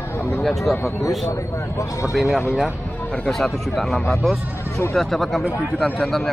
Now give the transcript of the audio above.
Kambingnya juga bagus. Seperti ini kambingnya. Harga 1.600.000. Sudah dapat kambing bibitan jantan.